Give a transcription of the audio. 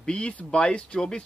20, 22, 24।